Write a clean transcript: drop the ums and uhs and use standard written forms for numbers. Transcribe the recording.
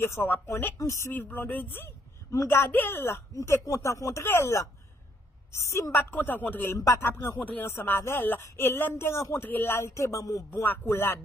Fwa w ap konnen, m swiv Blondedy. M gade l, m te kontan kontre l. Si m pa t kontan kontre l, m pa t ap rankontre ansanm avè l. E lè m te rankontre l la, l te ban m yon bon akolad.